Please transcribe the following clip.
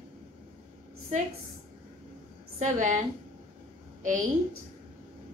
6, 7, 8.